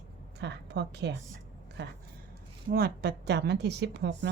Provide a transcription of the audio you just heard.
ค่ะพ่อแขกค่ะ งวดประจำวันที่ 16เนาะ